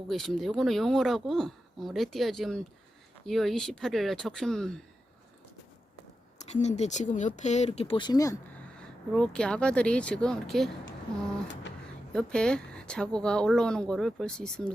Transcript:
계십니다. 요거는 용어라고 레티아 지금 2월 28일 적심 했는데 지금 옆에 이렇게 보시면 이렇게 아가들이 지금 이렇게 옆에 자구가 올라오는 거를 볼 수 있습니다.